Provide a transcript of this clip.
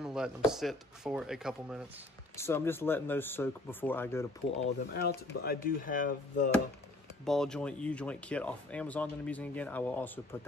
Letting them sit for a couple minutes. So I'm just letting those soak before I go to pull all of them out. But I do have the ball joint U-joint kit off of Amazon that I'm using again. I will also put